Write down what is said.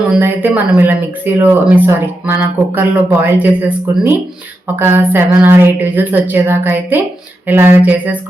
ముందైతే మనం ఇలా మిక్సీలో మన కుక్కర్లో బాయిల్ చేసేసుకుని ఒక 7 or 8 whistles వచ్చేదాకా అయితే ఇలా చేసేసుకుని.